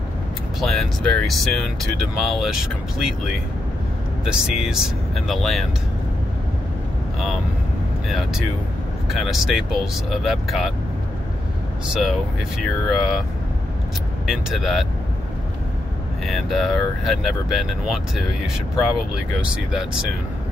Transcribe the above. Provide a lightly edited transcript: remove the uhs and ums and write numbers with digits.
Plans very soon to demolish completely the seas and the land. You know, two kind of staples of Epcot. So if you're into that and or had never been and want to, you should probably go see that soon.